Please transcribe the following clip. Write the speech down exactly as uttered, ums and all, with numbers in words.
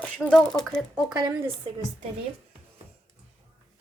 Şimdi o, o, kalem- o kalemi de size göstereyim.